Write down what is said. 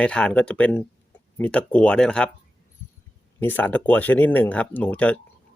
ในถ่านก็จะเป็น มีตะกั่วด้วยนะครับ มีสารตะกั่วชนิดหนึ่งครับ หนูจะ